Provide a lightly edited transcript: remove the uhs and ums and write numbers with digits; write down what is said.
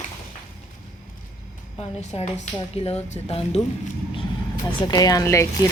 आणि 6.5 किलोचे तांदूळ असं काही आणलं आहे.